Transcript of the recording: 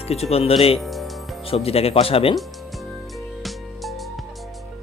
কিছুক্ষণ ধরে সবজিটাকে কষাবেন।